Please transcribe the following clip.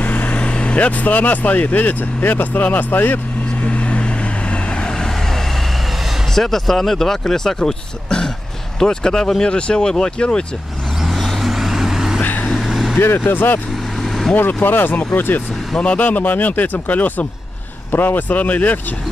Эта сторона стоит, видите? Эта сторона стоит. С этой стороны два колеса крутятся. То есть, когда вы межосевой блокируете, перед и зад может по-разному крутиться. Но на данный момент этим колесом правой стороны легче.